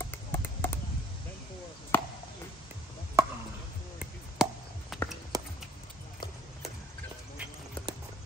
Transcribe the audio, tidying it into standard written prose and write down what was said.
10-4. 10-4-2.